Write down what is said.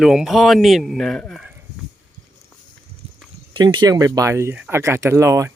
หลวงพ่อนินนะ เที่ยงเที่ยงบ่ายๆอากาศจะร้อน